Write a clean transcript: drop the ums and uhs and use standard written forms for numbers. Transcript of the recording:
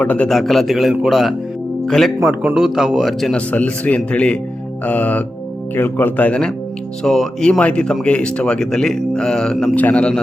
ದಾಖಲಾತಿಗಳನ್ನು ಕೂಡ ಕಲೆಕ್ಟ್ ಮಾಡಿಕೊಂಡು ತಾವು ಅರ್ಜಿಯನ್ನು ಸಲ್ಲಿಸ್ರಿ ಅಂಥೇಳಿ ಕೇಳ್ಕೊಳ್ತಾ ಇದ್ದೇನೆ. ಸೊ ಈ ಮಾಹಿತಿ ತಮಗೆ ಇಷ್ಟವಾಗಿದ್ದಲ್ಲಿ ನಮ್ಮ ಚಾನಲನ್ನು.